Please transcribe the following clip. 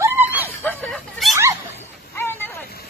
Another one.